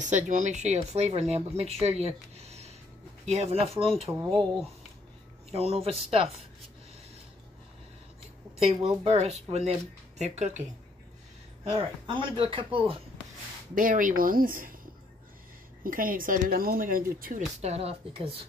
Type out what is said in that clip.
I said, you want to make sure you have flavor in there, but make sure you have enough room to roll. You don't overstuff. They will burst when they're cooking. All right, I'm going to do a couple berry ones. I'm kind of excited. I'm only going to do two to start off because